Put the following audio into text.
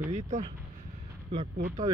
La cuota de